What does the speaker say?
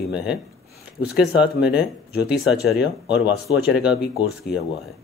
में है। उसके साथ मैंने ज्योतिषाचार्य और वास्तुआचार्य का भी कोर्स किया हुआ है।